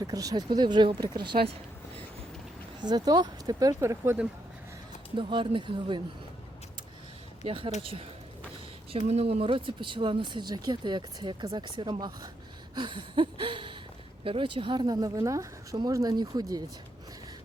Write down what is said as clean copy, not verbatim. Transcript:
Прикрашати, куди вже його прикрашати? Зато тепер переходимо до гарних новин. Я, коротше, ще в минулому році почала носити жакети, як це, як казак Сіромаха. Коротше, гарна новина, що можна не худеть.